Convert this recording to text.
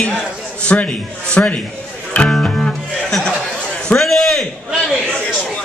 Freddie, Freddie. Freddie! Freddie!